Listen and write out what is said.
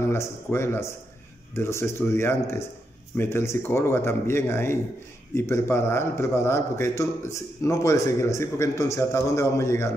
En las escuelas de los estudiantes, meter psicóloga también ahí y preparar, preparar, porque esto no puede seguir así, porque entonces ¿hasta dónde vamos a llegar?